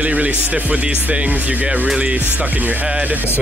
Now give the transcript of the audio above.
Really, really stiff with these things. You get really stuck in your head. So